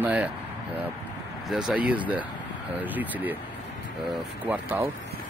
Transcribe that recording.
Для заезда жителей в квартал.